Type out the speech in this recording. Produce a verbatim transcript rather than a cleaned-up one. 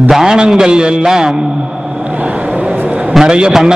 தானங்கள் எல்லாம் நிறைய பண்ண.